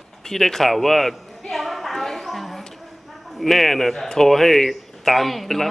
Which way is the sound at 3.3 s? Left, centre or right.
Centre.